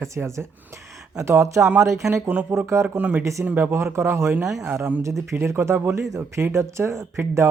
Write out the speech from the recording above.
আছে। তো হচ্ছে আমার এখানে কোনো প্রকার কোনো মেডিসিন ব্যবহার করা হয় নাই। আর আমি যদি ফিডের কথা বলি, তো ফিড হচ্ছে ফিড দেওয়া।